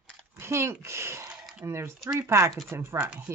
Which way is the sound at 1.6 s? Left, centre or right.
Right.